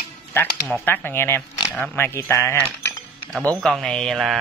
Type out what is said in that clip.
Tắt một tắt nè nghe anh em. Đó, Makita ha. Bốn con này là.